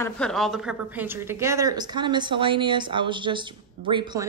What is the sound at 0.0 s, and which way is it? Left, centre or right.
Speech, centre.